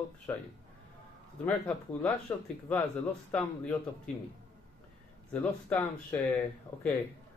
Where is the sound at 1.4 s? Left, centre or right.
Centre.